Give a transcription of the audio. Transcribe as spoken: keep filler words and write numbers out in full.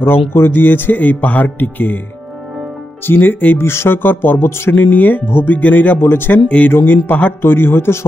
রং করে দিয়েছে এই পাহাড়টিকে। চীনের এই বিস্ময়কর পর্বতশ্রেণী নিয়ে ভূবিজ্ঞানীরা বলেছেন, এই রঙিন পাহাড় তৈরি হতে।